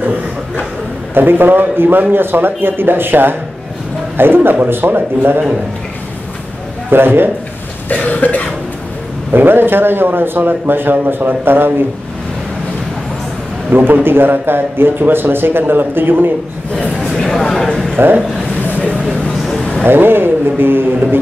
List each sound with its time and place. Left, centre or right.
1.1 s speech: right
6.9 s speech: right
7.9 s cough: left
9.3 s speech: right
13.7 s speech: right
16.7 s speech: left
17.1 s a sound: centre
17.9 s speech: right
18.6 s a sound: left
19.8 s speech: right